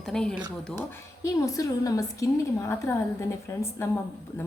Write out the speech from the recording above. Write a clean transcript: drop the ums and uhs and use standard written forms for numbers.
ಅಂತಲೇ ಹೇಳ್ಬೋದು. ಈ ಮೊಸರು ನಮ್ಮ ಸ್ಕಿನ್ನಿಗೆ ಮಾತ್ರ ಅಲ್ಲದೆ ಫ್ರೆಂಡ್ಸ್, ನಮ್ಮ.